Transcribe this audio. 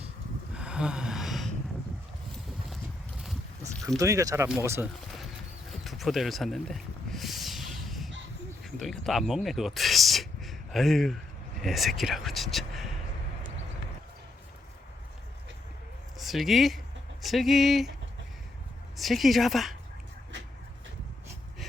금동이가 잘 안 먹어서 두 포대를 샀는데 금동이가 또 안 먹네 그것도. 씨. 아유, 애새끼라고 진짜. 슬기, 슬기, 슬기 이리 와봐.